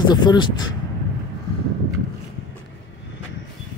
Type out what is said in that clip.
The first.